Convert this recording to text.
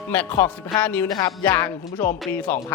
แม็กขอบ 15 นิ้วนะครับ ยางคุณผู้ชมปี